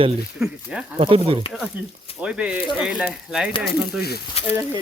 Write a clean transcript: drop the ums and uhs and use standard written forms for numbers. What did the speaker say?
কত দূরে? ওই এই লাইট এখন তো।